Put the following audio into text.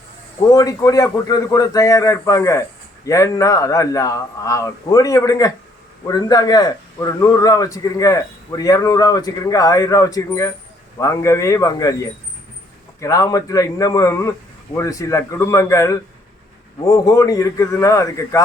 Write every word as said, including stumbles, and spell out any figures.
கோடி கோடியாக கொட்டுறது கூட தயாராக இருப்பாங்க. ஏன்னா அதான் இல்லை, கோடியை விடுங்க, ஒரு இந்தாங்க ஒரு நூறுரூவா வச்சுக்கிறீங்க, ஒரு இரநூறுவா வச்சுக்கிறீங்க, ஆயிரரூவா வச்சுக்கிறீங்க, வாங்கவே வாங்காதீங்க. கிராமத்தில் இன்னமும் ஒரு சில குடும்பங்கள் ஓஹோன்னு இருக்குதுன்னா அதுக்கு.